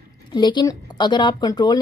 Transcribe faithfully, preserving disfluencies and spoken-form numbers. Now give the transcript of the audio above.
लेकिन अगर आप कंट्रोल।